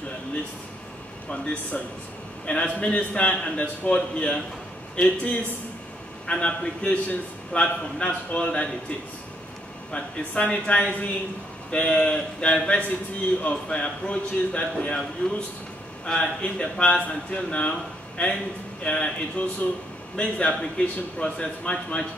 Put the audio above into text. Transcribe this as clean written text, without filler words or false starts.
To enlist on this service. And as Minister underscored here, it is an applications platform. That's all that it is. But it's sanitizing the diversity of approaches that we have used in the past until now, and it also makes the application process much, much